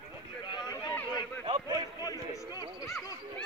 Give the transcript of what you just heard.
Help him. Boys, we're stood.